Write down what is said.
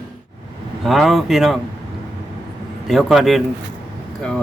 เอาพี่น้อง เดี๋ยวก่อนอื่นก็